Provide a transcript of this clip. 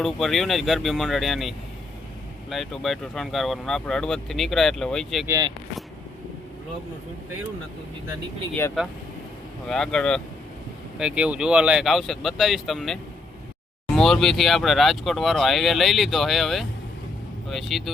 ઉપર રહ્યું ને જ ગરબી મંડળ, એની લાઇટો બાઇટો શણગારવાનું. આપણે હળવદથી નીકળ્યા એટલે વચ્ચે ક્યાંય બ્લોગનું શૂટ કર્યું નતું, સીધા નીકળી ગયા હતા. હવે આગળ કંઈક એવું જોવાલાયક આવશે તો બતાવીશ તમને. મોરબીથી આપણે રાજકોટ વાળો હાઈવે લઈ લીધો છે. હવે સીધું.